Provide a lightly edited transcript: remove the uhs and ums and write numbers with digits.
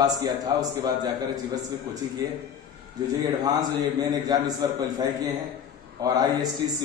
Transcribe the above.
पास किया था, उसके बाद जाकर अचीवर्स में कोचिंग किए, जो जेईई एडवांस और मेन एग्जाम इस बार क्वालिफाई किए हैं और IST।